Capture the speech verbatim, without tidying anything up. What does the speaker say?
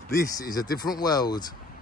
This is a different world.